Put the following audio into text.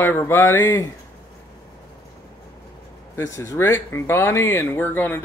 Everybody. This is Rick and Bonnie, and we're going to